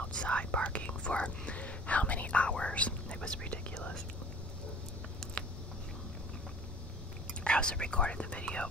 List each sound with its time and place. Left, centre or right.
0.1 s whispering: left
5.2 s a sound: centre
7.4 s speech: left